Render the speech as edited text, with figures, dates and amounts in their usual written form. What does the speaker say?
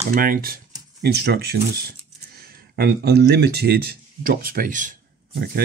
The mount, instructions, and unlimited drop space. Okay.